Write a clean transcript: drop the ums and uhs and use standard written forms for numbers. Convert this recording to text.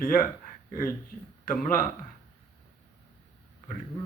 ဒီကသမ္မတ။